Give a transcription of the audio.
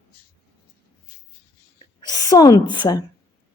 Сонце.